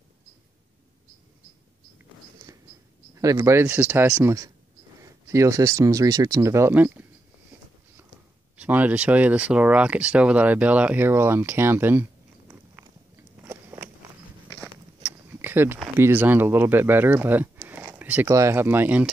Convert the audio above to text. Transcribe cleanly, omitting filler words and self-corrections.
Hi everybody, this is Tyson with Fuel Systems Research and Development. Just wanted to show you this little rocket stove that I built out here while I'm camping. Could be designed a little bit better, but basically I have my